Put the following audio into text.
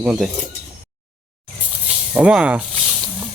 মধ্যে। ওমা।